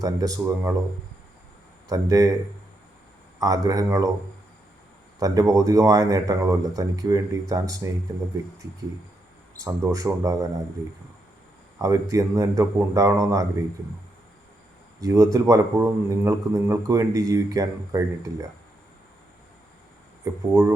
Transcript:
തൻ്റെ സുഖങ്ങളോ തൻ്റെ ആഗ്രഹങ്ങളോ തൻ്റെ ഭൗതികമായ നേട്ടങ്ങളോ അല്ല, തനിക്ക് വേണ്ടി താൻ സ്നേഹിക്കുന്ന വ്യക്തിക്ക് സന്തോഷം ഉണ്ടാകാൻ ആഗ്രഹിക്കുന്നു. ആ വ്യക്തി എന്നും എൻ്റെ ഒപ്പം ഉണ്ടാകണമെന്ന് ആഗ്രഹിക്കുന്നു. ജീവിതത്തിൽ പലപ്പോഴും നിങ്ങൾക്ക് നിങ്ങൾക്ക് വേണ്ടി ജീവിക്കാൻ കഴിഞ്ഞിട്ടില്ല. എപ്പോഴും.